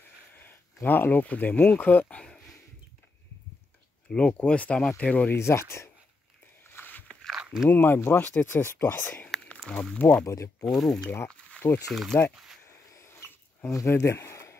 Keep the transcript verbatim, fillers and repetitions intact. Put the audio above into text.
La locul de muncă, locul ăsta m-a terorizat. Nu mai broaște țestoase. La boabă de porumb, la tot ce îi dai. Vedem.